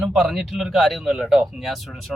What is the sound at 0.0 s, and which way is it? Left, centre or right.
Speech, centre.